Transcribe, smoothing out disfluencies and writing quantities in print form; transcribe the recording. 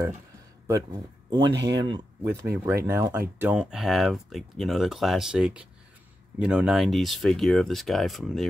But one hand with me right now, I don't have, like, you know, the classic, you know, 90s figure of this guy from the